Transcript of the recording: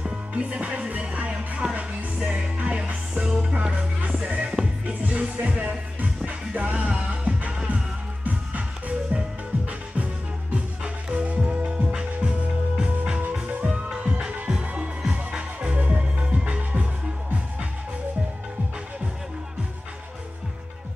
Mr. President, I am proud of you, sir. I am so proud of you, sir. It's Jules Fefe. Duh.